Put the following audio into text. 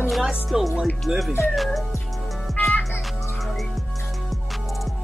I mean, I still like living.